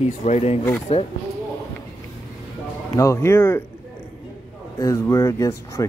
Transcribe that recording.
Piece right angle set. Now here is where it gets tricky.